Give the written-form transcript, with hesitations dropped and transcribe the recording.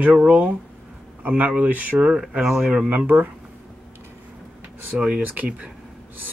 Roll. I'm not really sure. I don't really remember. So you just keep.